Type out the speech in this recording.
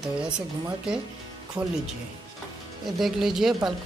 तो ऐसे घुमा के खोल लीजिए। ये देख लीजिए।